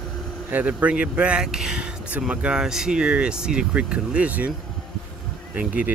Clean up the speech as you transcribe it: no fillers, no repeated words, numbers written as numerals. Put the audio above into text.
Had to bring it back to my guys here at CedarCreek Collision and get it